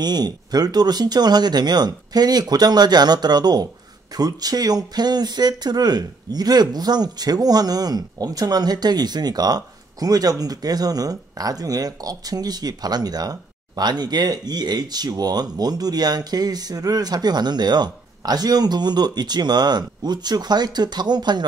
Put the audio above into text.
별도로 신청을 하게 되면 팬이 고장나지 않았더라도 교체용 팬 세트를 1회 무상 제공하는 엄청난 혜택이 있으니까 구매자분들께서는 나중에 꼭 챙기시기 바랍니다. 마닉의 EH1 몬드리안 케이스를 살펴봤는데요. 아쉬운 부분도 있지만 우측 화이트 타공판이라.